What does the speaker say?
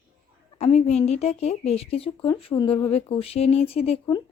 আমি ভেন্ডিটাকে বেশ কিছুক্ষণ সুন্দরভাবে কষিয়ে নিয়েছি দেখুন।